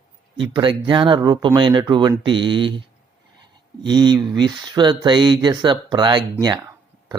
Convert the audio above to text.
ఈ ప్రజ్ఞాన రూపమైనటువంటి ఈ విశ్వతైజస ప్రాజ్ఞ.